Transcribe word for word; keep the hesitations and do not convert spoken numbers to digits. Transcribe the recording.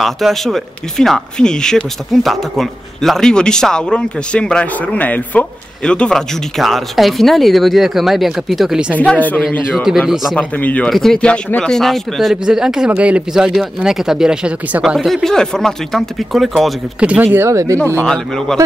Adesso il fina- finisce questa puntata con l'arrivo di Sauron, che sembra essere un elfo, e lo dovrà giudicare. Eh, i finali devo dire che ormai abbiamo capito che li sanno girare bene, sono tutti bellissimi. La, la parte migliore, perché ti, ti, ti mettono in hype per l'episodio, anche se magari l'episodio non è che ti abbia lasciato chissà quanto. Ma perché l'episodio è formato di tante piccole cose che, che ti fanno dire vabbè, bellino. Normale, me lo guardo.